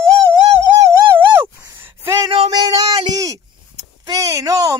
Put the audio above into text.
Fenomenali! Fenomenali!